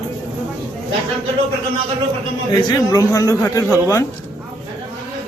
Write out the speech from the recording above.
এই যে ব্রহ্মাণ্ড ঘাটের ভগবান।